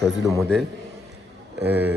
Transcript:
Choisir le modèle.